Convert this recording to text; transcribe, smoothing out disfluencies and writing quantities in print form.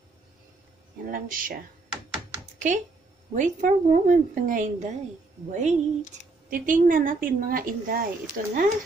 Yan lang siya. Okay? Wait for a moment, mga inday. Wait. Titingnan natin, mga inday. Ito na.